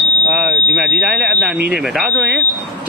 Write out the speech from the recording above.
အာဒီမှာဒီတိုင်းလည်းအသံမြည်နေမယ်ဒါဆိုရင်။